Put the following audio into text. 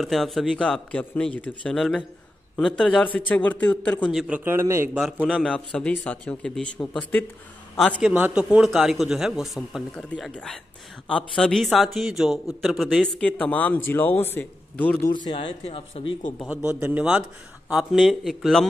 करते हैं आप सभी का आपके अपने YouTube channel में। 69,000 शिक्षक भर्ती उत्तर कुंजी प्रकरण में एक बार पुनः मैं आप सभी साथियों के बीच में उपस्थित आज के महत्वपूर्ण कार्य को जो है वो संपन्न कर दिया गया है। आप सभी साथी जो उत्तर प्रदेश के तमाम जिलों से दूर दूर से आए थे, आप सभी को बहुत बहुत धन्यवाद। आपने एक लंबा